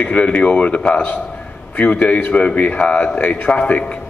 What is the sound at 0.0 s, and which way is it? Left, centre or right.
A man's voice, left.